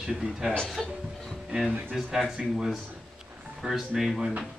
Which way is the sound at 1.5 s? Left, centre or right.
Right.